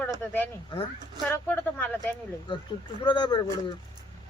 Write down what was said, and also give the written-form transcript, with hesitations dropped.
पडतो त्याने. हा? फरक पडतो मला त्याने लई. तुला काय बरं पडतो?